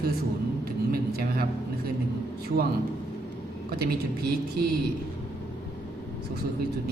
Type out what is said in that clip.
คือ0ถึง1ใช่ไหมครับนี่คือ1ช่วง ก็จะมีจุด peak ที่ สูงสุดคือจุด